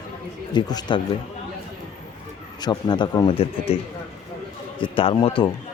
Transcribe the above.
Request থাকবে সব নেতাকর্মীদের প্রতি যে তার মতো।